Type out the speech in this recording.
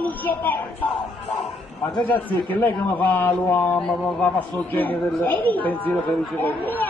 Per forza. Ma che cazzo è che lei che mi fa l'uomo, mi fa passare il genio del pensiero felice con voi?